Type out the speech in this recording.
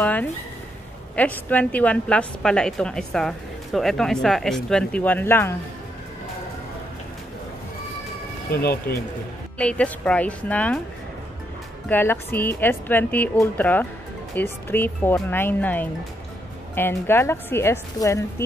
S21 Plus pala itong isa. So, itong isa S21 lang. So, now 20. Latest price ng Galaxy S20 Ultra is 3499. And Galaxy S20